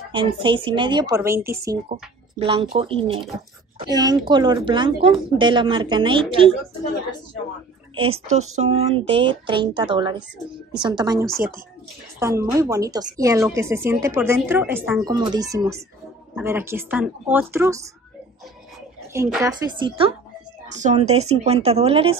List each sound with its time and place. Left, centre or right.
0.1 s speech: centre
7.9 s speech: right
19.1 s speech: centre